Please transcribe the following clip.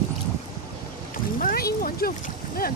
你妈英文就没有。